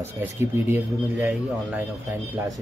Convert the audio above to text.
इसकी PDF भी मिल जाएगी, online offline classes.